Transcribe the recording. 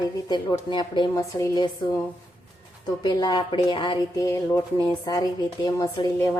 રીતે લોટને આપણે મસળી લેશું. તો પહેલાં આપણે આ રીતે લોટને સારી રીતે મસળી લેવા.